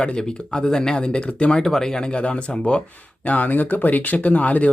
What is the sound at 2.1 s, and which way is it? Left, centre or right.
Speech, left.